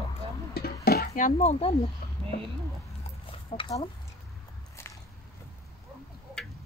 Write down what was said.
Yanma oldu anne. Meyilli mi? Bakalım.